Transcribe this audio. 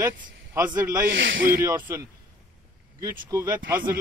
Hazırlayın buyuruyorsun. Güç kuvvet hazırlayın.